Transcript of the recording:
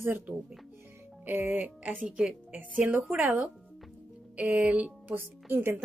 Hacer tú, güey. Así que, siendo jurado, él pues intenta.